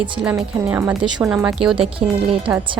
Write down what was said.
ছিলাম এখানে আমাদের সোনামাকেও দেখিয়ে নিলে। এটা হচ্ছে।